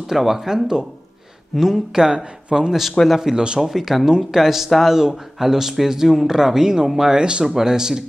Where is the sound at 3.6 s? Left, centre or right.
Centre; by 7.4 s right.